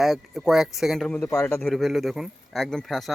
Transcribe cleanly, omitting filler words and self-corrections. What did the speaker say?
কয়েক সেকেন্ডের মধ্যে পায়রাটা ধরে ফেললো। দেখুন একদম ফ্যাসা।